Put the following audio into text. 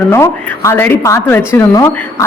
இருந்தோம், ஆல்ரெடி பார்த்து வச்சுருந்தோம்.